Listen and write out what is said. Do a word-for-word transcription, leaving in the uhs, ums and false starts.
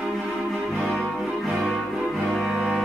(no speech)